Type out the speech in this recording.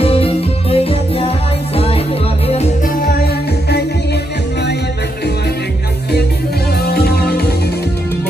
ไม่ยักย้ายสายตัวเรือนกายแต่เงียบไว้มันรวมแข่งกับเสียงกลอง